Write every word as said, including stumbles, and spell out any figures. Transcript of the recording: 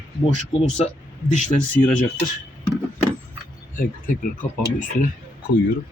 Boşluk olursa dişleri sıyıracaktır. Evet, tekrar kapağımı üstüne koyuyorum.